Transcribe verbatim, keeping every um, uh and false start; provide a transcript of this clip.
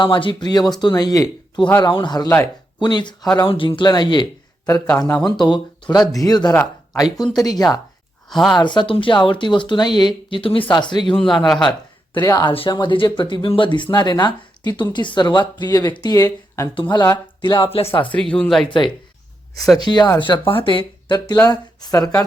माझी प्रिय वस्तू नाहीये, तू हा राऊंड हरलाय, कुणीच हा राऊंड जिंकला नाहीये. तर कान्हा म्हणतो, थोडा धीर धरा, ऐकून तरी घ्या. हा आरसा तुमची आवडती वस्तू नाहीये जी तुम्ही सासरी घेऊन जाणार आहात. तर या आरशामध्ये जे प्रतिबिंब दिसणार आहे ना, ती तुमची सर्वात प्रिय व्यक्ती आहे आणि तुम्हाला तिला आपल्या सासरी घेऊन जायचंय. सखी या आरशात पाहते तर तिला सरकार.